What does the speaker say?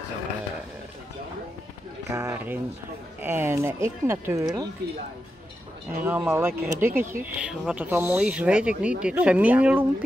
Karin en ik natuurlijk. En allemaal lekkere dingetjes. Wat het allemaal is, weet ik niet. Dit zijn mini.